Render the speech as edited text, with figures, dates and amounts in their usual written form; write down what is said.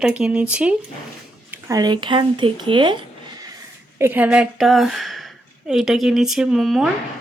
কিনেছি। আর এখান থেকে এখানে একটা এইটা কিনেছি মোমোর।